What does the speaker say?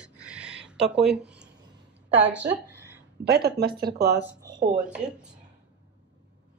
Такой. Также в этот мастер-класс входит.